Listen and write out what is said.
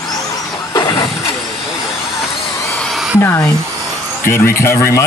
9. Good recovery, Mike.